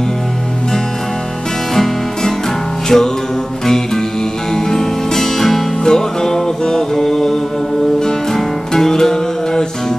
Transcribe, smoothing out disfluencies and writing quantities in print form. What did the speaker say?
ちょっぴりこの頬を濡らし。